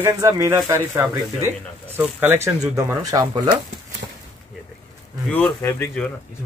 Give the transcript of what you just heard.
Organza meenakari fabric ఇది. So collection చూద్దాం మనం షాంపూల్లో. ये देखिए, प्योर फैब्रिक जो है ना।